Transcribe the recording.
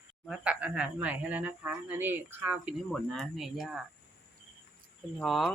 มาตักอาหารใหม่ให้แล้วนะคะแล้วนี่ข้าวกินให้หมดนะเนี่ยย่า คุณท้อง